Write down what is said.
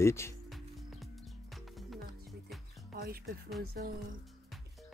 Aici? Da, și uite, au aici pe frunză.